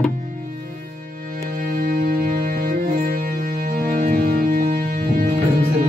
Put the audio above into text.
प्रेम से।